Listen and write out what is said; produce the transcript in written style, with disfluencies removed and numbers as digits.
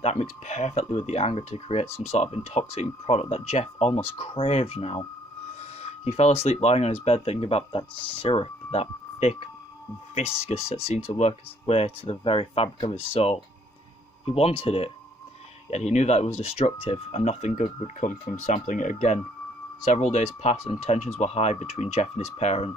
That mixed perfectly with the anger to create some sort of intoxicating product that Jeff almost craved now. He fell asleep lying on his bed thinking about that syrup, that thick viscous that seemed to work its way to the very fabric of his soul. He wanted it, yet he knew that it was destructive and nothing good would come from sampling it again. Several days passed and tensions were high between Jeff and his parents.